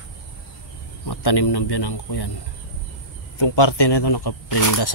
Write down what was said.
Matanim ng biyanan ko yan. Itong parte na ito nakaprinda.